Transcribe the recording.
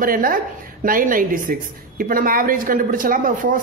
என்ன? 996. இப்போ நம்ம ஆவரேஜ் கண்டுபிடிச்சலாம். இப்போ ஃபர்ஸ்ட்